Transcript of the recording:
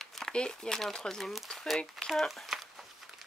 Et il y avait un troisième truc.